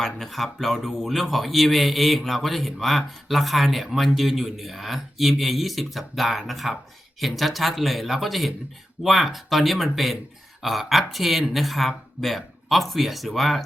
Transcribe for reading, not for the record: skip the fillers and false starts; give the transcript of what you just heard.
นะครับเราดูเรื่องของ EMA เองเราก็จะเห็นว่าราคาเนี่ยมันยืนอยู่เหนือ EMA 20 สัปดาห์นะครับ เห็นชัดๆเลยเราก็จะเห็นว่าตอนนี้มันเป็น up trend นะครับแบบ obvious หรือว่า